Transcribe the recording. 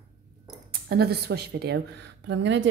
Another swoosh video, but I'm going to do